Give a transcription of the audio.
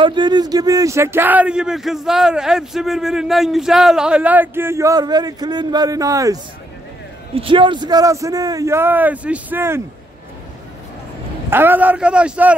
Gördüğünüz gibi şeker gibi kızlar. Hepsi birbirinden güzel. I like you. You are very clean, very nice. İçiyor sigarasını. Yes, içsin. Evet arkadaşlar.